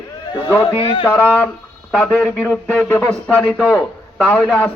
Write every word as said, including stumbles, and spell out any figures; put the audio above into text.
যদি তারা তাদের বিরুদ্ধে ব্যবস্থা নিত, তাহলে।